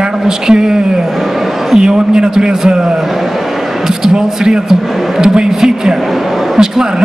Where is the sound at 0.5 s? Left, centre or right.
Right.